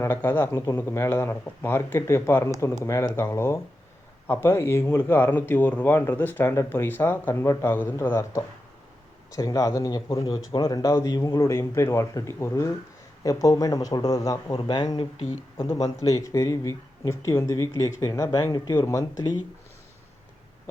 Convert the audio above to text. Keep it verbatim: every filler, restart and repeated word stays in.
நடக்காது, அறநூற்றொன்றுக்கு மேலே தான் நடக்கும். மார்க்கெட் எப்போ அறநூற்றொன்றுக்கு மேலே இருக்காங்களோ அப்போ இவங்களுக்கு அறநூற்றி ஒரு ரூபான்றது ஸ்டாண்டர்ட் ப்ரைஸாக கன்வெர்ட் ஆகுதுன்றது அர்த்தம். சரிங்களா? அதை நீங்கள் புரிஞ்சு வச்சுக்கணும். ரெண்டாவது இவங்களோட இம்ப்ளைட் வாலட்டிலிட்டி ஒரு எப்போவுமே நம்ம சொல்கிறது தான். ஒரு பேங்க் நிஃப்டி வந்து monthly expiry, week Nifty வந்து வீக்லி எக்ஸ்பைரினா பேங்க் நிஃப்டி ஒரு மந்த்லி.